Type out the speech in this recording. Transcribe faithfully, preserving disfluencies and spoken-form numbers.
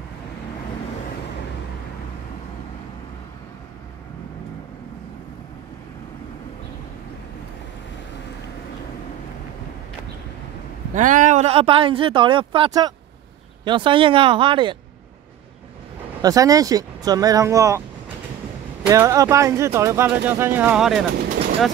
来，我的二八零次斗六发车，用三线开往花莲，的三千行准备通过。有二八零次斗六发车，将三线开往花莲了。